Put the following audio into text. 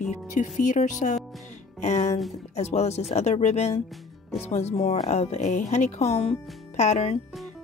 2 feet or so, and as well as this other ribbon. This one's more of a honeycomb pattern.